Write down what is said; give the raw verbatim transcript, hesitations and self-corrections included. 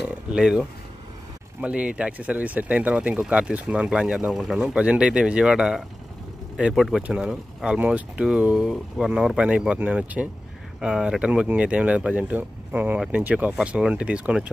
లేదు. మళ్ళీ taxi service set అయిన తర్వాత ఇంకో కార్ తీసుకుందామని ప్లాన్ చేద్దాం అనుకుంటున్నాను. ప్రజెంట్ అయితే విజయవాడ ఎయిర్పోర్ట్కి వచ్చున్నాను. Almost one hour పైన అయిపోతుంది నేను వచ్చి. రిటర్న్ బుకింగ్ అయితే ఏం లేదు ప్రజెంట్. అటు నుంచి ఒక పర్సనల్ ఉంటే తీసుకొని వచ్చాను.